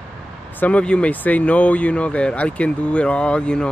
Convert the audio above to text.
Some of you may say, no, you know, that I can do it all, you know,